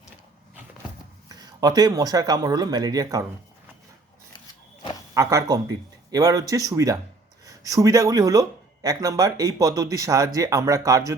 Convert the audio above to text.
অতএব মশার কামড় হলো ম্যালেরিয়ার কারণ। আকার কমপ্লিট। এবার হচ্ছে সুবিধা। সুবিধাগুলি হলো, 1 নাম্বার, এই পদ্ধতির সাহায্যে আমরা কার্য